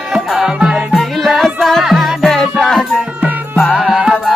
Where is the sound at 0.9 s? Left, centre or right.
Centre.